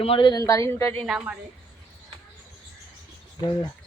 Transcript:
মরে বাড়ি টাড়ি না মারে।